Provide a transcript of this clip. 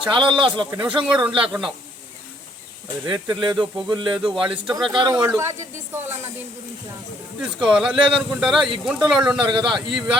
శాలల్లో అసలు ఒక్క నిమిషం కూడా ఉండలేకున్నాం. అది రేత్రి లేదు, పొగులు లేదు, వాళ్ళ ఇష్ట ప్రకారం వాళ్ళు తీసుకోవాలా లేదనుకుంటారా? ఈ గుంటల వాళ్ళు ఉన్నారు కదా, ఈ.